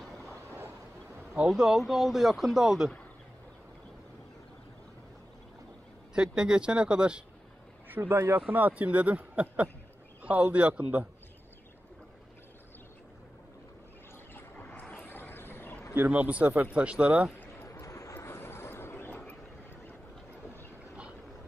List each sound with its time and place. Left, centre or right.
0.5 s vehicle: right
1.5 s speech: centre
6.1 s speech: centre
7.9 s speech: right
14.3 s vehicle: left
15.0 s vehicle: left
15.9 s speech: right
17.6 s boat: left
18.1 s vehicle: left